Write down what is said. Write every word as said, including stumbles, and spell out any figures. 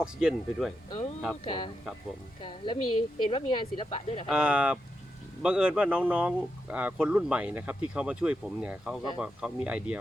ออกซิเจนไปด้วย โอ้ ครับผม ค่ะ ครับผม ค่ะ แล้วมีเห็นว่ามีงานศิลปะด้วยเหรอคะ อ่าบังเอิญว่าน้องๆอ่าคนรุ่นใหม่นะครับที่เขามาช่วยผมเนี่ยเขาก็บอกเขามีไอเดีย